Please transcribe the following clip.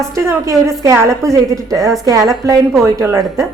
First നമുക്ക് ഈ ഒരു സ്കാലപ്പ് ചെയ്തിട്ട് സ്കാലപ്പ് ലൈൻ പോയിട്ടുള്ളിടത്ത്.